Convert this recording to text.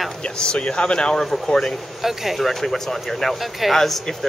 Yes, so you have an hour of recording directly what's on here. Now, as if